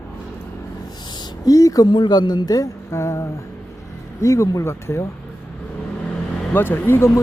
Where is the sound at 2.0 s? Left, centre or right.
Left.